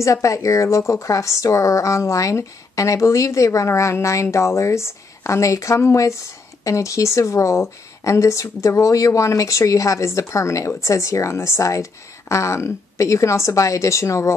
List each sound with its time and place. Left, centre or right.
0.0 s a woman's voice: left